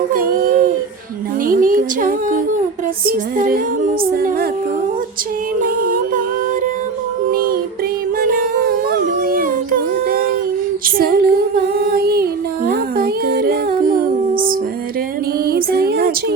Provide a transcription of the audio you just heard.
నిలిచావు ప్రతి స్థలమున సమకూర్చె నా భారము. నీ ప్రేమ నాలో సులువాయె నా పయనము. నీ దయ.